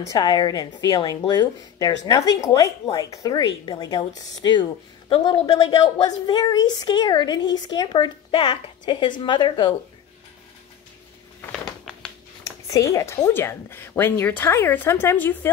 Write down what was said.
Tired and feeling blue, there's nothing quite like three billy goats stew. The little billy goat was very scared and he scampered back to his mother goat. See, I told you, when you're tired, sometimes you feel